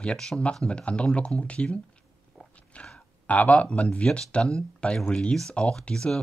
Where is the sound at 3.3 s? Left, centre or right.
Left.